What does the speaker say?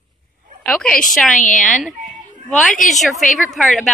Okay, Cheyenne, what is your favorite part about